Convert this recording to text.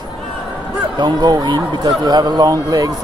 Don't go in because you have a long legs.